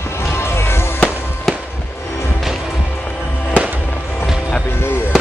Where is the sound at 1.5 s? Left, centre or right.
Centre.